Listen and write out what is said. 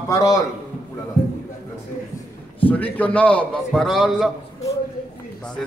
Parole. Ouh là là. Merci. Celui qui honore ma parole, c'est